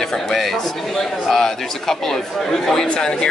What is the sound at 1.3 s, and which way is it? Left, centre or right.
Speech, centre.